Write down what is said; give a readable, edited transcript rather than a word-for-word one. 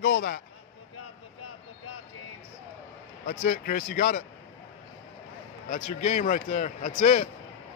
Go of that. Look up, look up, look up, James. That's it, Chris. You got it. That's your game right there. That's it.